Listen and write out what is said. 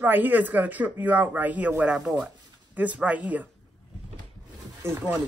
Right here is going to trip you out right here what I bought. This right here is going to